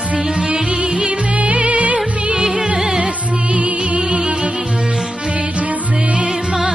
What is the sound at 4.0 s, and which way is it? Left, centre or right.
Music, right.